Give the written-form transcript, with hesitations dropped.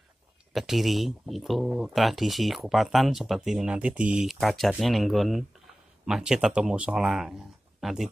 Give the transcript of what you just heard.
Kediri itu tradisi kupatan seperti ini, nanti dikajatnya nenggon masjid atau musola ya. Nanti.